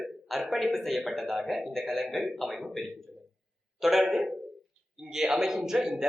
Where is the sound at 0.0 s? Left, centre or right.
Centre.